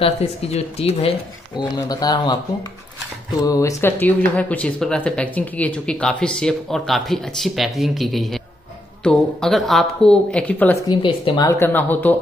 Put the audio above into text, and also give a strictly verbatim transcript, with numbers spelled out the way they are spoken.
प्रकार से इसकी जो ट्यूब है वो मैं बता रहा हूँ आपको। तो इसका ट्यूब जो है कुछ इस प्रकार से पैकेजिंग की गई है, जो कि काफ़ी सेफ और काफ़ी अच्छी पैकेजिंग की गई है। तो अगर आपको acute plus cream का इस्तेमाल करना हो तो।